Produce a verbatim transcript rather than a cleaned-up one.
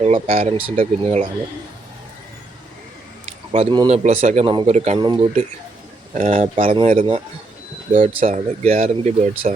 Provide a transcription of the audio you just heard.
ഉള്ള പാരൻസിന്റെ കുഞ്ഞുങ്ങളാണ്. പതിമൂന്ന് പ്ലസ്സൊക്കെ നമുക്കൊരു കണ്ണും പൂട്ടി പറന്നു തരുന്ന ബേഡ്സാണ്, ഗ്യാരണ്ടി ബേഡ്സാണ്.